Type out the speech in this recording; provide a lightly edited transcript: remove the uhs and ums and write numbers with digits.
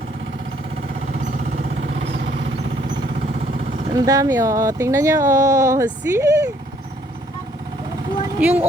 Ang dami, oh. Tingnan niyo, oh. See? Yung